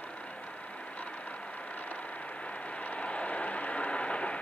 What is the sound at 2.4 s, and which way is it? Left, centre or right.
Vehicle, left.